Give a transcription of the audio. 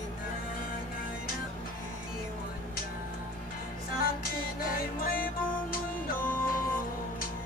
Sa akin ay may bumundo.